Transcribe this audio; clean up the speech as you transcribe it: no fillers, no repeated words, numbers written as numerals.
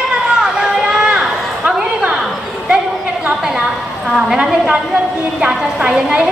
ตลอดเลยอ่ะเอางี้ดีกว่าได้รู้เคล็ดลับไปแล้วนะคะในการเลือกยีนอยากจะใส่ยังไงให้